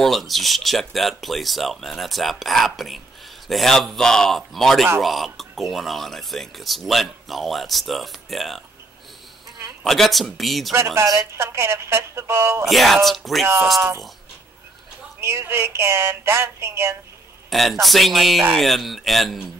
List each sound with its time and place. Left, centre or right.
0.0 s speech: centre
9.8 s speech: centre
11.0 s speech: right
12.6 s speech: centre
15.1 s speech: right
17.5 s speech: centre